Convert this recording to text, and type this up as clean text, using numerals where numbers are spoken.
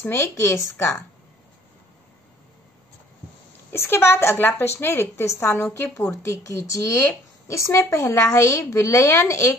में गैस का। इसके बाद अगला प्रश्न है, रिक्त स्थानों की पूर्ति कीजिए। इसमें पहला है, विलयन एक